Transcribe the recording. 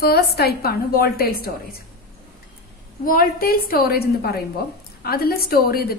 First ടൈപ്പാണ് volatile storage. Volatile storage എന്ന് പറയുമ്പോൾ അതിൽ സ്റ്റോർ ചെയ്തിട്ടുള്ള